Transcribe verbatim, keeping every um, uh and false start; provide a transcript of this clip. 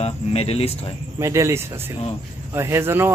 Medallist হয়। Medallist আছিল। অঁ। সেইজনো।